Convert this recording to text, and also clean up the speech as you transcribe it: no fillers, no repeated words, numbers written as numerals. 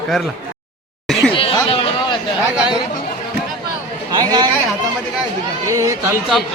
करला. काय खातो रे तू? काय हातामध्ये काय आहे तुझ्या?